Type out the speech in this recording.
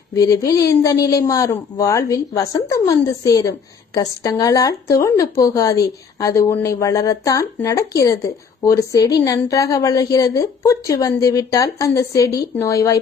விரைவில் இந்த நிலை மாறும். வாழ்வில் வசந்தம் வந்து சேரும். கஷ்டங்களால் துவண்டு போகாதே, அது உன்னை வளரத்தான் நடக்கிறது. ஒரு செடி நன்றாக வளர்கிறது, பூச்சி வந்துவிட்டால் அந்த செடி நோய்வாய்.